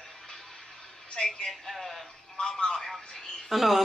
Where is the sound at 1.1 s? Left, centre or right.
Centre.